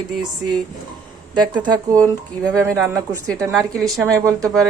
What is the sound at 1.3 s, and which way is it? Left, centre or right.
Speech, centre.